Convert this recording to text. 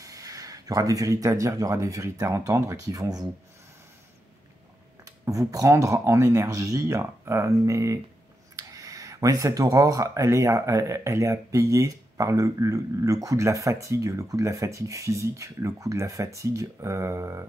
Il y aura des vérités à dire, il y aura des vérités à entendre qui vont vous prendre en énergie, mais ouais, cette aurore, elle est à payer par le coût de la fatigue, le coût de la fatigue physique, le coût de la fatigue.